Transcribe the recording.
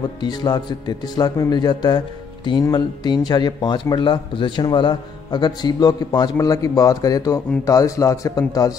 वो 30 लाख से 33 लाख में मिल जाता है, 3.5 मरला पोजीशन वाला। अगर सी ब्लॉक की 5 मरला की बात करें तो 39 लाख से 45।